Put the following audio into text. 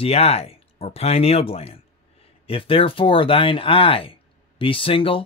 The eye, or pineal gland. If therefore thine eye be single,